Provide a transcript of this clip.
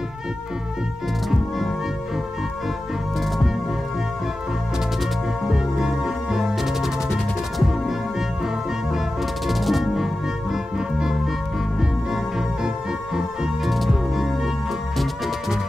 (no speech)